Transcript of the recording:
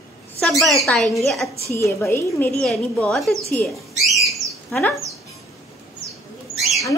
सब बताएंगे अच्छी है भाई, मेरी एनी बहुत अच्छी है ना?